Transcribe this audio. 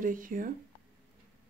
Gerekiyor.